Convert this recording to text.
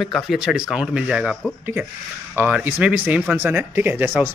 काफ़ी अच्छा डिस्काउंट मिल जाएगा आपको, ठीक है। और इसमें भी सेम फंक्शन है, ठीक है, जैसा उस।